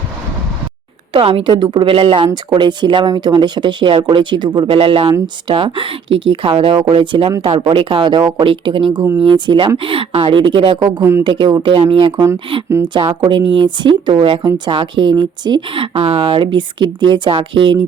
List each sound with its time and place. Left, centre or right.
1.1 s a woman's voice: right
11.2 s a woman's voice: right
12.8 s a woman's voice: right